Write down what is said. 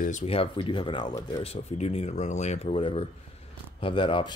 Is we do have an outlet there, so if we do need to run a lamp or whatever, have that option.